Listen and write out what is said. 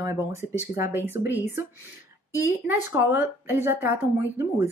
Então é bom você pesquisar bem sobre isso. E na escola eles já tratam muito de música.